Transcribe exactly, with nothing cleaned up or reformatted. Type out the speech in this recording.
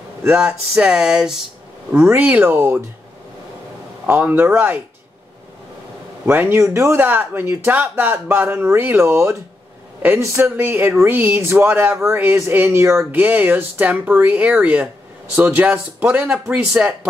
That says reload on the right. When you do that, when you tap that button reload, instantly it reads whatever is in your Gaia's temporary area. So just put in a preset.